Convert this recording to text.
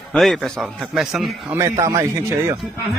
Aí, pessoal, tá começando a aumentar mais gente aí, ó.